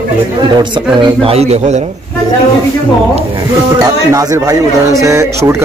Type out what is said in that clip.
ये डॉक्टर भाई देखो जरा, नाजिर भाई उधर से शूट।